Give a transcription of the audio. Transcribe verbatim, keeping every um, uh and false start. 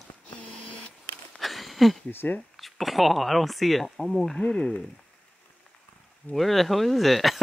You see it? Oh, I don't see it. I almost hit it. Where the hell is it?